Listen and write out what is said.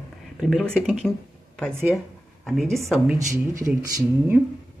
Primeiro você tem que fazer a medição, medir direitinho.